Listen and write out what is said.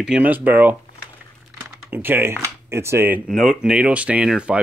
APMS barrel. Okay, it's a NATO standard 5.